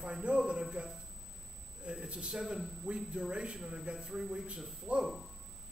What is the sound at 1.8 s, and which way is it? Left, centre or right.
A man's voice, right.